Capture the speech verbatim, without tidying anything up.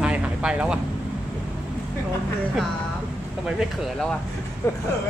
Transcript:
อายหายไปแล้วอ่ะ โอเคครับ ทำไมไม่เขินแล้วอ่ะ เขิ